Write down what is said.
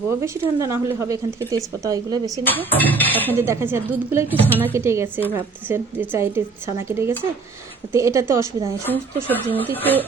বেশি ঠান্ডা না হলে হবে। এখান থেকে তেজপাতা এগুলো বেছে নেবো। আপনাদের দেখা যায় দুধগুলো একটু ছানা কেটে গেছে, ভাবতেছেন যে চাইতে ছানা কেটে গেছে, তো এটাতে অসুবিধা নেই। সমস্ত সবজির মধ্যে একটু